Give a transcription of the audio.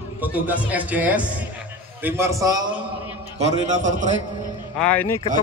Petugas SCS, tim Marsal, koordinator trek. Ah, ini ketemu.